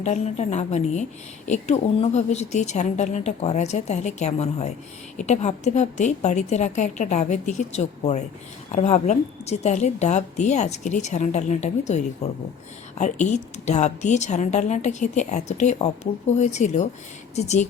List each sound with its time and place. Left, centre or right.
0.0 s a woman's voice: left